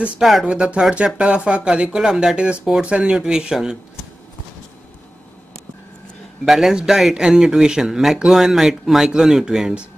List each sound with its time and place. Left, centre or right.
0.2 s speech: centre
0.5 s speech: centre
6.4 s speech: centre